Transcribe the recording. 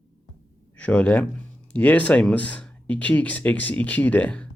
Şöyle y sayımız 2x eksi 2 ile.